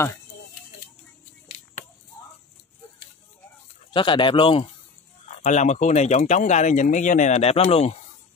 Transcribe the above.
Rất là đẹp luôn. Họ làm một khu này dọn trống ra để nhìn mấy cái này là đẹp lắm luôn.